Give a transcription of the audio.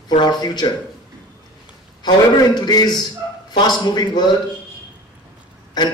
For our future. However, in today's fast-moving world and